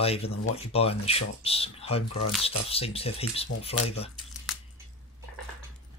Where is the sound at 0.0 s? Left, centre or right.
Centre.